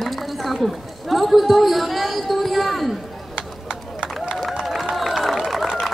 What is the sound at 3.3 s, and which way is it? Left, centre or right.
Clip-clop, right.